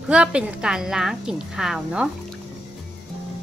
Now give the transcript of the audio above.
เพื่อเป็นการล้างกลิ่นคาวเนาะ